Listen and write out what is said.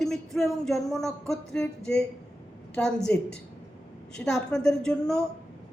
মিত্র এবং জন্ম নক্ষত্রের যে ট্রানজিট, সেটা আপনাদের জন্য।